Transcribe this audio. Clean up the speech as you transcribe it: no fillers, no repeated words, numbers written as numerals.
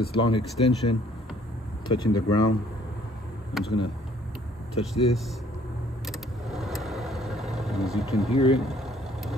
This long extension touching the ground. I'm just gonna touch this, and as you can hear it,